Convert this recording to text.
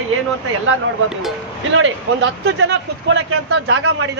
ಏನು ಅಂತ ಎಲ್ಲ ನೋಡ್ಬೋದು ನೀವು. ಇಲ್ಲಿ ನೋಡಿ, ಒಂದು 10 ಜನ ಕುತ್ಕೊಳ್ಳೋಕೆ ಅಂತ ಜಾಗ ಮಾಡಿದ್ದಾರೆ.